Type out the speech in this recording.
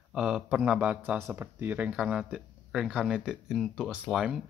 pernah baca seperti Reincarnated into a Slime.